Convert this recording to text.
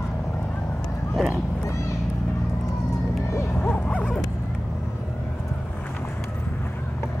Hold on.